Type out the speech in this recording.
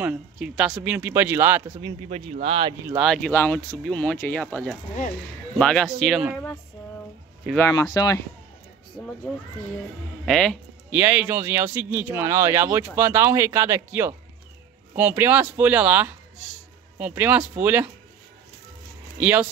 Mano, que tá subindo pipa de lá, tá subindo pipa de lá, de lá, de lá, onde subiu um monte aí, rapaziada. Bagaceira, mano. Você viu a armação, é? Em cima de um fio. É? E aí, Joãozinho, é o seguinte, mano, ó, já vou te mandar um recado aqui, ó. Comprei umas folhas lá. Comprei umas folhas. E é o